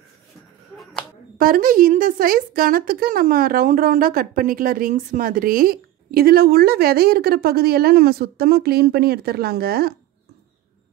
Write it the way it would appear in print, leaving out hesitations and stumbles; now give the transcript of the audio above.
பாருங்கள், இந்த சைஸ் கணத்துக்கு நம்ம ரவுண்ட் ரவுண்டாக கட் பண்ணிக்கலாம், ரிங்ஸ் மாதிரி. இதில் உள்ள விதை இருக்கிற பகுதியெல்லாம் நம்ம சுத்தமாக க்ளீன் பண்ணி எடுத்துடலாங்க.